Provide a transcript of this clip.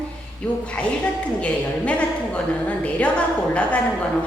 요 과일 같은 게 열매 같은 거는 내려가고 올라가는 거는.